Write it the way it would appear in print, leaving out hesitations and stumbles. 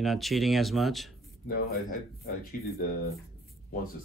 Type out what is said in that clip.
You're not cheating as much? No, I cheated once this.